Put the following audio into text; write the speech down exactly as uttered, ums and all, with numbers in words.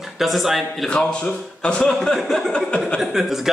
Das ist ein Elefant. Raumschiff. Also, das